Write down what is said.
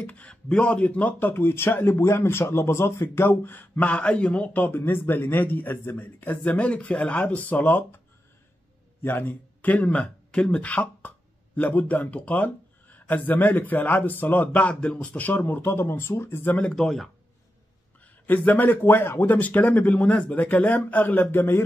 بيقعد يتنطط ويتشقلب ويعمل شقلباظات في الجو مع اي نقطة بالنسبة لنادي الزمالك. الزمالك في العاب الصالات، يعني كلمة حق لابد ان تقال، الزمالك في العاب الصالات بعد المستشار مرتضى منصور الزمالك ضايع، الزمالك واقع، وده مش كلامي بالمناسبة، ده كلام أغلب جماهير.